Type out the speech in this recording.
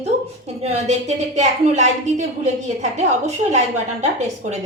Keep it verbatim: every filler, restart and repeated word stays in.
দেখতে দেখতে এখনও লাইক দিতে ভুলে গিয়ে থাকলে অবশ্যই লাইক বাটনটা প্রেস করে।